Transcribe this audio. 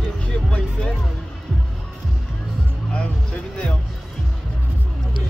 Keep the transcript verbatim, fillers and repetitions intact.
귀에 뭐가 있어요? 아유, 재밌네요.